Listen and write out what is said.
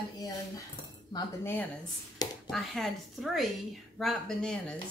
In my bananas. I had 3 ripe bananas.